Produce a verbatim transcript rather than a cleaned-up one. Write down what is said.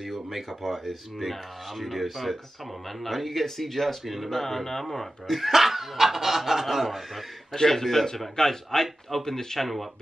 You want makeup artists, big Nah, I'm not, bro, studio sets. Come on, man. Like, Why don't you get a C G I screen in the background? nah, Nah, I'm alright, bro. Nah, I'm, I'm alright, bro. That shit is offensive, man. Guys, I opened this channel up.